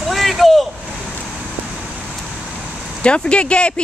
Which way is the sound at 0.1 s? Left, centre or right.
Centre.